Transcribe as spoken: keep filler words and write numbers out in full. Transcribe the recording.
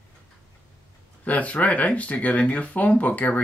That's right, I used to get a new phone book every